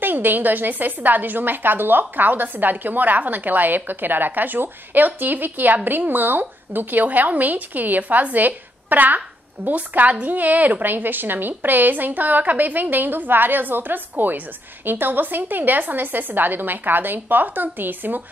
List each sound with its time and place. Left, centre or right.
0.0 s a woman's voice: right